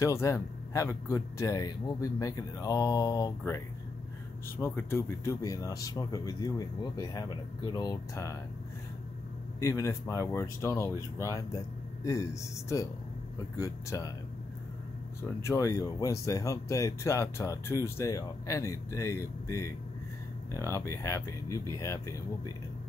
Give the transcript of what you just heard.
Till then, have a good day, and we'll be making it all great. Smoke a doobie doobie, and I'll smoke it with you, and we'll be having a good old time. Even if my words don't always rhyme, that is still a good time. So enjoy your Wednesday hump day, Ta-Ta Tuesday, or any day it be. And I'll be happy, and you'll be happy, and we'll be in